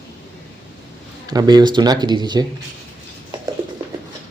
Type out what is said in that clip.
આ બે વસ્તુ નાખી દીધી છે.